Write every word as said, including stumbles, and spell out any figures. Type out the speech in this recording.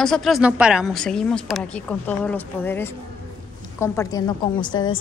Nosotros no paramos, seguimos por aquí con todos los poderes, compartiendo con ustedes.